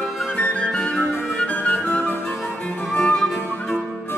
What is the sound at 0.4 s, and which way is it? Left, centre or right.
Flute, centre.